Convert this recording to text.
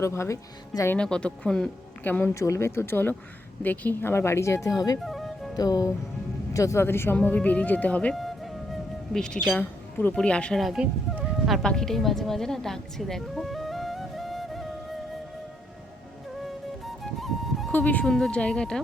ভাবে জানি না কতক্ষণ কেমন চলবে। তো চলো দেখি, আবার বাড়ি যেতে হবে, তো যত তাড়াতাড়ি সম্ভবই বেরিয়ে যেতে হবে বৃষ্টিটা পুরোপুরি আসার আগে। আর পাখিটাই মাঝে মাঝে না ডাকছে, দেখো। খুবই সুন্দর জায়গাটা।